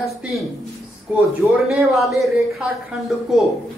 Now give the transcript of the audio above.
-3 को जोड़ने वाले रेखाखंड को।